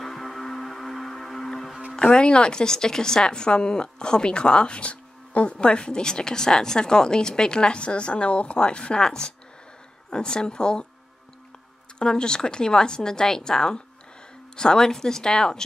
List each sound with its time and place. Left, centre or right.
0.0 s music: centre
2.0 s a woman's voice: left
12.0 s a woman's voice: centre